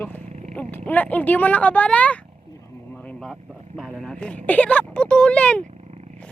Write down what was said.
Hindi mo nakabara? Mo rin bala natin. Hirap putulin.